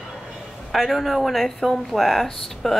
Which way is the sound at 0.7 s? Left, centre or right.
Centre.